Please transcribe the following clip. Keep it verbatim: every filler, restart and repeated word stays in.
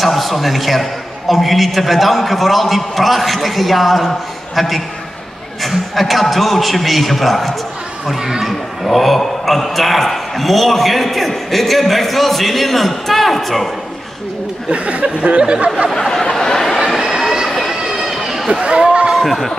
Samson en Ger, om jullie te bedanken voor al die prachtige jaren, heb ik een cadeautje meegebracht voor jullie. Oh, een taart. Mooi, Gerke. Ik heb echt wel zin in een taart, zo.